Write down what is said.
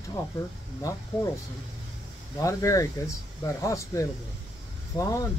Topper, not quarrelsome, not avaricous, but hospitable, fond